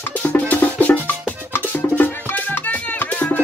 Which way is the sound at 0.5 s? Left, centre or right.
Left.